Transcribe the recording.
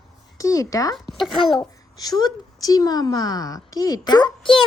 কি এটা? কালো। সূর্যি মামা। কি এটা?